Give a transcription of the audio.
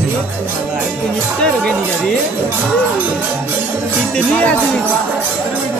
कितनी आदमी।